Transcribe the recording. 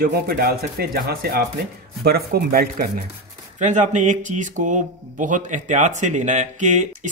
जगहों पे डाल सकते हैं जहां से आपने बर्फ़ को मेल्ट करना है। फ्रेंड्स, आपने एक चीज़ को बहुत एहतियात से लेना है कि।